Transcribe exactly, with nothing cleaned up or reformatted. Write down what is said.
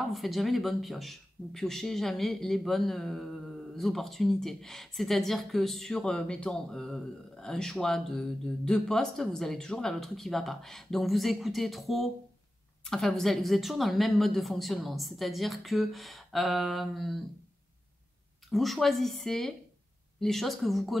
Vous faites jamais les bonnes pioches. Vous piochez jamais les bonnes euh, opportunités. C'est-à-dire que sur, euh, mettons, euh, un choix de, de deux postes, vous allez toujours vers le truc qui ne va pas. Donc, vous écoutez trop, enfin, vous allez, vous êtes toujours dans le même mode de fonctionnement. C'est-à-dire que euh, vous choisissez les choses que vous connaissez.